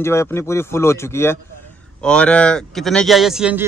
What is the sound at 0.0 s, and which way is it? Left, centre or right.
A man's voice, centre.